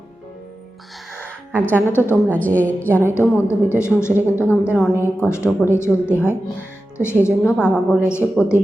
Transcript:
আর জানো তো তোমরা যে জানোই তো মধ্যবিত্ত সংসারে কিন্তু আমাদের অনেক কষ্ট করেই চলতে হয়। তো সেই জন্য বাবা বলেছে প্রতি